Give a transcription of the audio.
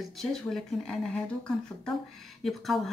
الدجاج، ولكن أنا هادو كنفضل يبقاو.